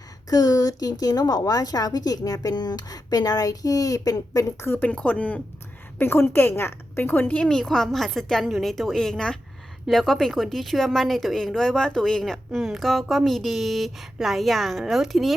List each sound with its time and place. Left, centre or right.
0.3 s a woman's voice: left
4.8 s speech: centre
6.0 s a woman's voice: left
7.3 s speech: centre